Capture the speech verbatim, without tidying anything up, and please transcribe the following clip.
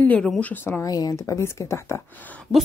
الرموش الصناعية، يعني تبقى base كده تحتها. بص.